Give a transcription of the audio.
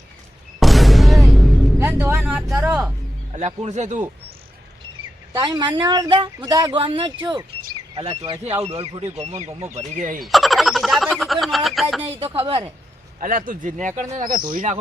Gun ધોવાની વાત કરો. અલ્યા, કોણ છે તું? તમે મને ઓળખતા? હું તો આ ગામનો જ છું. અલ્યા, ચોયથી આવું 1.5 ફૂટી ગોમો ને ગોમો ભરી દે અહીં. કઈ કીધા પછી કોઈ ઓળખતા જ નહીં, એ તો ખબર હે. અલ્યા, તું નેકળ ને નકર ધોઈ નાખો.